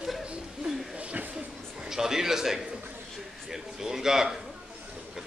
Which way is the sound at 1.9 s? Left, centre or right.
Centre.